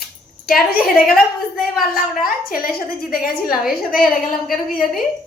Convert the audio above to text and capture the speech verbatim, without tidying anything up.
কেন যে হেরে গেলাম বুঝতেই পারলাম না। ছেলের সাথে জিতে গেছিলাম, এর সাথে হেরে গেলাম কেন কি জানি।